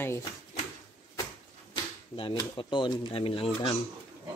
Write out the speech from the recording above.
Guys. Daming kuton, daming langgam.